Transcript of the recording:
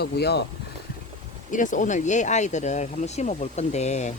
거고요. 이래서 오늘 얘 아이들을 한번 심어 볼 건데.